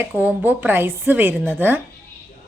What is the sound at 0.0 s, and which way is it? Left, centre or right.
Speech, right.